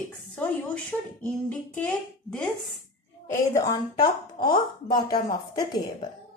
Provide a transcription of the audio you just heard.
So you should indicate this either on top or bottom of the table.